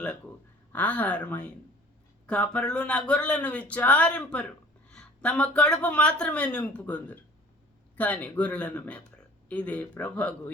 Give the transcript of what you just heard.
ఆహారమైంది. కాపరులు నా గొర్రెలను విచారింపరు, తమ కడుపు మాత్రమే నింపుకొందురు, కానీ గొర్రెలను మేపరు. ఇదే ప్రభువు.